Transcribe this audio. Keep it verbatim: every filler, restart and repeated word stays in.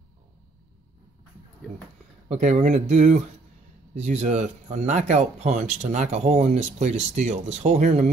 Okay, what we're gonna do is use a, a knockout punch to knock a hole in this plate of steel. This hole here in the